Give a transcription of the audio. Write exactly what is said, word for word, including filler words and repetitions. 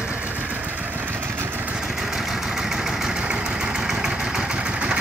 (no speech)